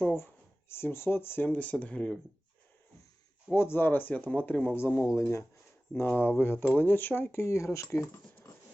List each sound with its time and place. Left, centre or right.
0.7 s speech: left
3.5 s speech: left
5.1 s speech: left
6.1 s speech: left